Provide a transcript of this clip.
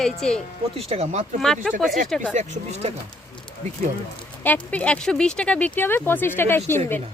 এই যে 25 টাকা, মাত্র 25 টাকা। 120 টাকা বিক্রি হবে। এক পিস 120 টাকা বিক্রি হবে, 25 টাকায় কিনবেন।